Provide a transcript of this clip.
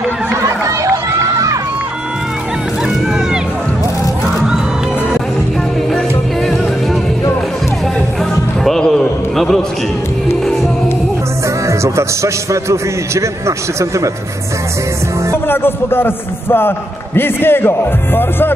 Paweł Nawrocki. Rezultat 6 metrów i 19 centymetrów. Gospodarstwa Wiejskiego w Warszawie.